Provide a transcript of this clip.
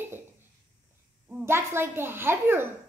That's like the heavier.